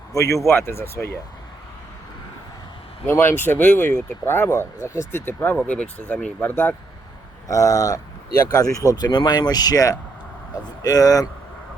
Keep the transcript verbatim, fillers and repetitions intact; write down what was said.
Воювати за своє. Ми маємо ще вивоювати право, захистити право, вибачте за мій бардак. А, як кажуть хлопці, ми маємо ще е,